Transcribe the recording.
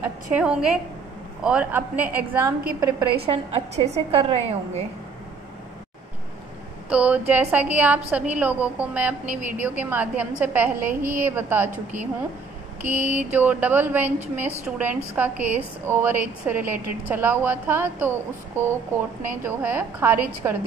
अच्छे होंगे और अपने एग्ज़ाम की प्रिपरेशन अच्छे से कर रहे होंगे। तो जैसा कि आप सभी लोगों को मैं अपनी वीडियो के माध्यम से पहले ही ये बता चुकी हूँ कि जो डबल बेंच में स्टूडेंट्स का case over as से रिलेटेड चला हुआ था, तो उसको कोर्ट ने जो है खारिज कर दिया।